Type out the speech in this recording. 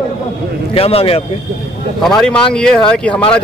क्या मांग है आपकी? हमारी मांग ये है कि हमारा।